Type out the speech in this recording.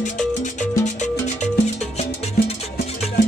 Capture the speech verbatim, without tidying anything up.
(no speech)